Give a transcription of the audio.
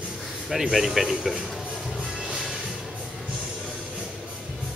Very, very, very good.